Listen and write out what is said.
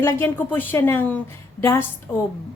Lagyan ko po siya ng dust of